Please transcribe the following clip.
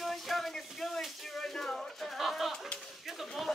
Having a skill issue right now. What the heck? Get the ball.